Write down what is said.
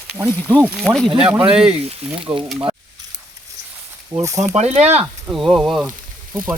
કોણે કીધું? કોણે કીધું? અલ્યા પણ એ હું કહું ઓળખાણ પડી લે. ઓહો ઓહો. શું?